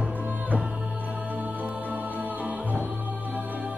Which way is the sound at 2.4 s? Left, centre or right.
Right.